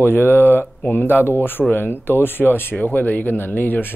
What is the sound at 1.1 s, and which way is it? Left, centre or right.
Speech, left.